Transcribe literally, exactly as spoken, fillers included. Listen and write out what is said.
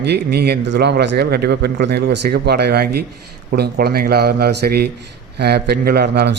நீங்கள் இந்த துலாம் ராசிகள் கண்டிப்பாக பெண் குழந்தைகளுக்கு ஒரு சிகப்பாடை வாங்கி கொடுங்க. குழந்தைங்களாக இருந்தாலும் சரி, பெண்களாக இருந்தாலும்.